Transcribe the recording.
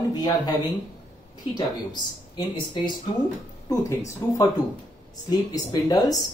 We are having theta waves. In stage 2, two things, 2 for 2, sleep spindles.